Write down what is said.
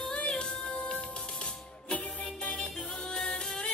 네 생각에 또 하루를.